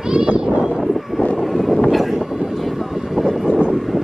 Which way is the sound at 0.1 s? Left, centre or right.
Centre.